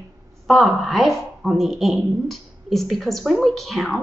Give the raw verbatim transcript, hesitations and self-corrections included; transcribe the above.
Five on the end is because when we count,